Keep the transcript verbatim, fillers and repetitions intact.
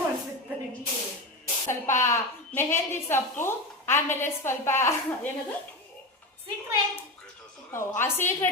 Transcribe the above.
ಸ್ವಲ್ಪ ಮೆಹಂದಿ ಸೊಪ್ಪು, ಆಮೇಲೆ ಸ್ವಲ್ಪ ಏನದು ಸೀಕ್ರೆಟ್, ಆ ಸೀಕ್ರೆಟ್.